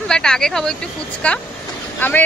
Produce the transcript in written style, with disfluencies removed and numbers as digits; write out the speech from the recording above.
But আগে খাবো একটু ফুচকা। আমরা।